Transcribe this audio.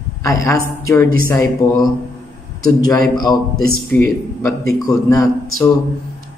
I asked your disciple to drive out the spirit, but they could not. So,